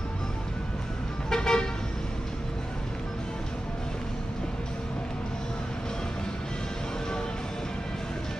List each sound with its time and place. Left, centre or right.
1.3 s vehicle: centre